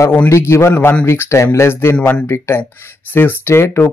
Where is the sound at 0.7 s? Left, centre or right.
Left.